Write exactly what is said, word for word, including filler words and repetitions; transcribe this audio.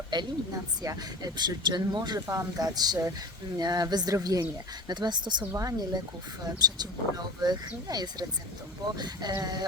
Eliminacja przyczyn może Wam dać wyzdrowienie. Natomiast stosowanie leków przeciwbólowych nie jest receptą, bo